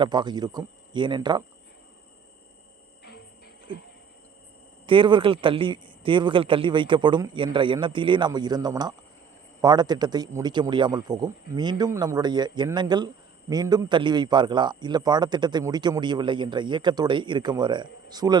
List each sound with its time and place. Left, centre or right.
0.0 s a man's voice: centre
4.9 s a man's voice: centre